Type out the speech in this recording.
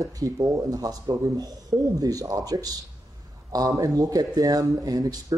The people in the hospital room hold these objects and look at them and experience.